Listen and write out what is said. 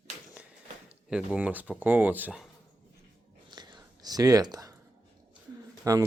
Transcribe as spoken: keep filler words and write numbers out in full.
Сейчас будем распаковываться. Света. А ну.